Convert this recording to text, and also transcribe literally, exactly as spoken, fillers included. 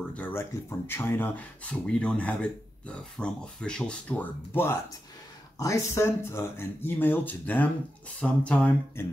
Directly from China, so we don't have it uh, from official store. But I sent uh, an email to them sometime in